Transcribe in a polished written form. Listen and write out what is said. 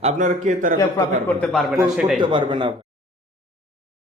আপনার কে তারা কেউ profit করতে পারবে না, সেটাই। করতে পারবে না।